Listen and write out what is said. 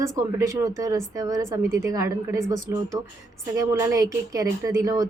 Competition होतं रस्त्यावरच. आम्ही तिथे गार्डनकडेच बसलो होतो. सगळ्या मुलांना एक एक कॅरेक्टर दिलं होतं.